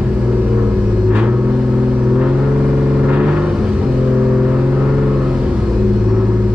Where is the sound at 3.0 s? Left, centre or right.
Right.